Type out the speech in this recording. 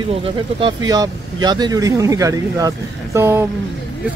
हो गया फिर तो काफ़ी आप यादें जुड़ी होंगी गाड़ी के साथ। तो इस।